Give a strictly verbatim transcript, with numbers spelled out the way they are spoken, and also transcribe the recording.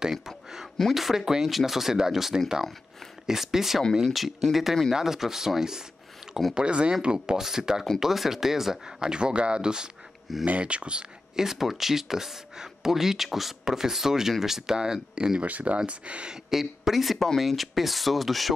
Tempo, muito frequente na sociedade ocidental, especialmente em determinadas profissões, como por exemplo, posso citar com toda certeza advogados, médicos, esportistas, políticos, professores de universidades e principalmente pessoas do show.